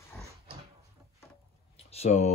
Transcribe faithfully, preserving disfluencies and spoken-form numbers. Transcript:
So.